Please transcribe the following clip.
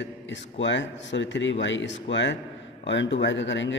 Square, sorry 3y square और into Y का करेंगे।